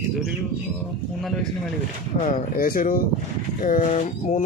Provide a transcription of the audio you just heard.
ഇതൊരു 3-4 വയസ്സിന് മേളിൽ വരും. ഏകദേശം ഒരു 3.